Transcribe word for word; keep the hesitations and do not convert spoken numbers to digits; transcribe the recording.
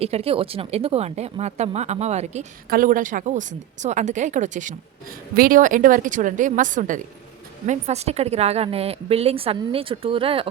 ఇక్కడికి వచ్చినాం. ఎందుకు అంటే మా అత్తమ్మ అమ్మవారికి కళ్ళుగూడల శాఖ వస్తుంది. సో అందుకే ఇక్కడ వచ్చేసినాం. వీడియో ఎండ్ వరకు చూడండి, మస్తు ఉంటుంది. మేము ఫస్ట్ ఇక్కడికి రాగానే బిల్డింగ్స్ అన్నీ చుట్టూరా.